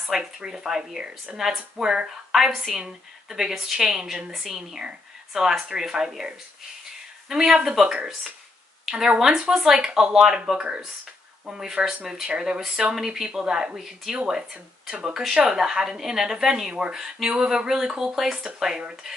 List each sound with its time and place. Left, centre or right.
0.1 s a woman's voice: centre
2.3 s a woman's voice: centre
2.7 s a woman's voice: centre